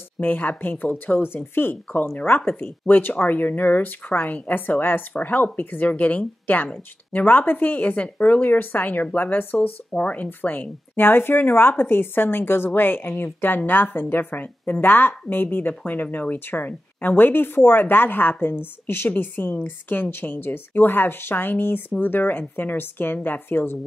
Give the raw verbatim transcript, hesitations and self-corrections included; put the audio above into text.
May have painful toes and feet called neuropathy, which are your nerves crying S O S for help because they're getting damaged. Neuropathy is an earlier sign your blood vessels are inflamed. Now, if your neuropathy suddenly goes away and you've done nothing different, then that may be the point of no return. And way before that happens, you should be seeing skin changes. You will have shiny, smoother, and thinner skin that feels